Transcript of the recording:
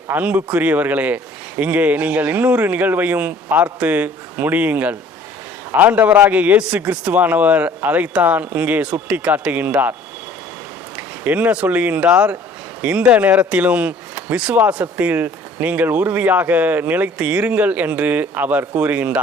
அன்புக்குரியவர்களே, இங்கே நீங்கள் இன்னொரு நிகழ்வையும் பார்த்து முடியுங்கள். ஆண்டவராகிய இயேசு கிறிஸ்துவானவர் அதைத்தான் இங்கே சுட்டி காட்டுகின்றார். என்ன சொல்லுகின்றார்? இந்த நேரத்திலும் விசுவாசத்தில் நீங்கள் உறுதியாக நிலைத்து இருங்கள் என்று அவர் கூறுகின்றார்.